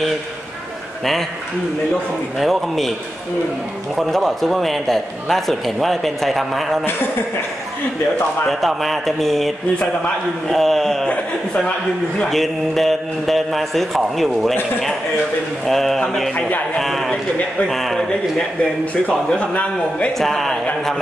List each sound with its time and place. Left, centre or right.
2.3 s a man's voice: centre
3.9 s a man's voice: centre
8.5 s a man's voice: centre
10.5 s a man's voice: centre
11.1 s a man's voice: centre
12.2 s a man's voice: centre
16.3 s a man's voice: left
16.7 s a man's voice: centre
18.6 s a man's voice: left
20.2 s a man's voice: centre